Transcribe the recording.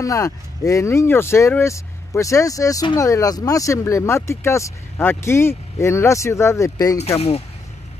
Niños Héroes, pues es una de las más emblemáticas aquí en la ciudad de Pénjamo.